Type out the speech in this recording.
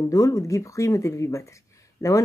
دول وتجيب قيمة ال V battery. لو أنا.